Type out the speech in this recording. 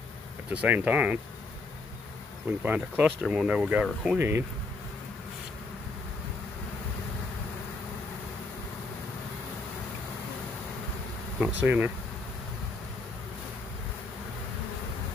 At the same time, we can find a cluster and we'll know we got our queen. Not seeing her.